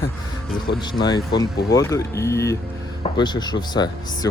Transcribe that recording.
Заходиш на iPhone погоду і пише, що все. З